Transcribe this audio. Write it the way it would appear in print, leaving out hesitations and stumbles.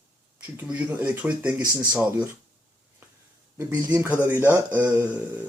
Çünkü vücudun elektrolit dengesini sağlıyor. Ve bildiğim kadarıyla